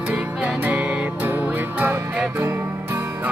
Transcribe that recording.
Fik vand på et blåt cadeau.